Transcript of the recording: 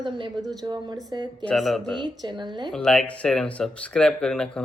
તમને બધું જોવા મળશે. ત્યાં ચાલો તો. સુધી ચેનલને like, share and subscribe કરી નાખો.